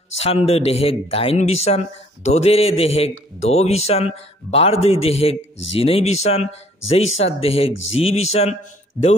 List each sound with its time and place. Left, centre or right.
0.2 s speech: left
7.7 s speech: left
8.0 s speech: left